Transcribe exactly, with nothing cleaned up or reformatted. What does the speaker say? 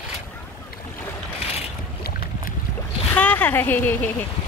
Hi.